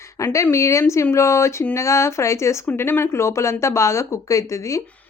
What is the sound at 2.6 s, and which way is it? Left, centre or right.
Speech, left.